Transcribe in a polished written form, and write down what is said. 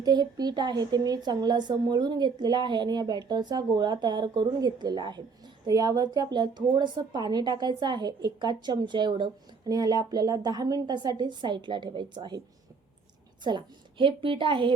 ते हे पीठ आहे ते मी चांगलं असं मळून घेतलेलं आहे आणि या बॅटरचा गोळा तयार करून घेतलेला आहे. तर यावरती आपल्याला थोडंसं पाणी टाकायचं आहे, एकाच चमचा एवढं, आणि ह्याला आपल्याला 10 मिनिटासाठी साईडला ठेवायचं आहे. चला, हे पीठ आहे.